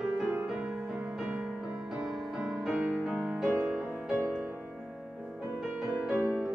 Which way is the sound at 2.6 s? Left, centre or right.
Centre.